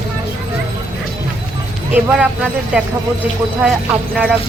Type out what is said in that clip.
এবার আপনাদের দেখাবো যে কোথায় আপনারা।